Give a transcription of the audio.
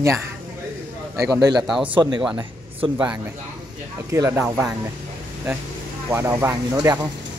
Nhà. Đây, còn đây là táo xuân này các bạn này, xuân vàng này. Ở kia là đào vàng này. Đây, quả đào vàng thì nó đẹp không?